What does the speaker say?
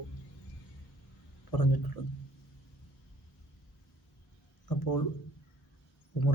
പറഞ്ഞിട്ടുള്ളത്. അപ്പോൾ ഉമർ.